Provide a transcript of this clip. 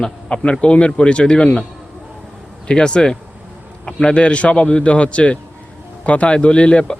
না, আপনার কওমের পরিচয় দিবেন না, ঠিক আছে? আপনাদের স্বভাব হচ্ছে কথায় দলিলে।